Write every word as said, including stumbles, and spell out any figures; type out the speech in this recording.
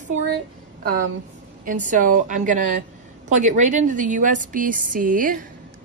For it. Um, and so I'm gonna plug it right into the U S B C.